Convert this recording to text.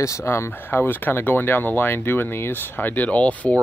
I was kind of going down the line doing these. I did all four.